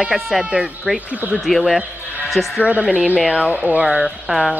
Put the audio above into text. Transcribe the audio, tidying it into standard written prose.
Like I said, they're great people to deal with. Just throw them an email or